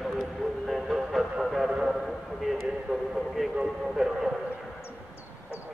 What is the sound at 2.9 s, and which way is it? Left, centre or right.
A man's voice, centre.